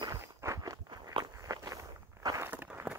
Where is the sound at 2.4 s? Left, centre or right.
Right.